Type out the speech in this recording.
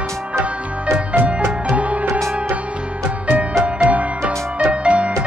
(no speech)